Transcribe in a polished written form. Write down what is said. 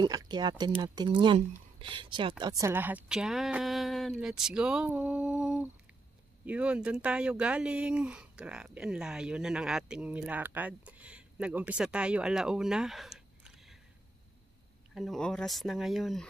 Akyatin natin yan. Shout out sa lahat dyan. Let's go! Yun, doon tayo galing. Grabe, ang layo na ng ating nilakad. Nag-umpisa tayo alauna. Anong oras na ngayon?